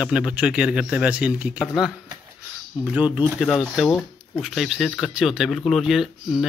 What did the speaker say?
अपने बच्चों की केयर करते हैं वैसे इनकी ना जो दूध के दांत होते हैं वो उस टाइप से कच्चे होते हैं बिल्कुल। और ये।